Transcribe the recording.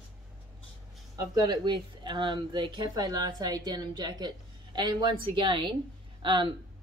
I've got it with the Cafe Latte denim jacket, and once again,